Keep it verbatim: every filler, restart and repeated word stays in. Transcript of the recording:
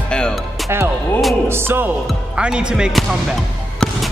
L. L. Ooh. So, I need to make a comeback.